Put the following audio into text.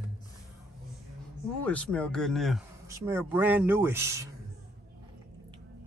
Ooh, it smells good in there. Smell brand newish.